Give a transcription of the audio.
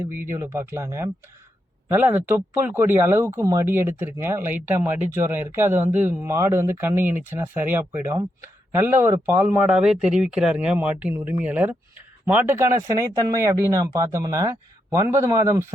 வீடியோவில் பார்க்கலாங்க. நல்லா அந்த தொப்புள் கொடி அளவுக்கு மடி எடுத்துருக்குங்க. லைட்டாக மடி ஜுரம் இருக்குது. அது வந்து மாடு வந்து கண்ணு இணைச்சுன்னா சரியாக போயிடும். நல்ல ஒரு பால் மாடாகவே தெரிவிக்கிறாருங்க மாட்டின் உரிமையாளர். மாட்டுக்கான சினைத்தன்மை அப்படின்னு நாம் பார்த்தோம்னா 9 மாதம்.